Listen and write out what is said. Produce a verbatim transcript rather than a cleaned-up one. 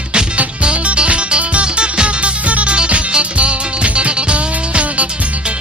(no speech)